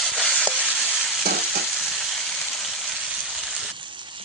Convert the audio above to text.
(no speech)